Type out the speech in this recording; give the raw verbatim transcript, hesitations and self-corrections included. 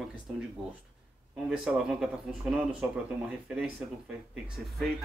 Uma questão de gosto. Vamos ver se a alavanca tá funcionando, só para ter uma referência do que vai ter que ser feito.